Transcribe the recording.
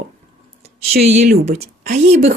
що її любить, а їй би.